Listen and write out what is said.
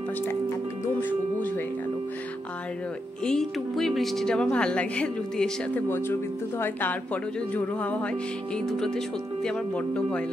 চারপাশটা একদম সবুজ হয়ে গেল। আর এইটুকুই বৃষ্টিটা আমার ভাল লাগে। যদি এর সাথে বজ্রবিদ্যুৎ হয়, তারপরেও যদি ঝোড়ো হাওয়া হয়, এই দুটোতে সত্যি আমার বড্ড ভয়।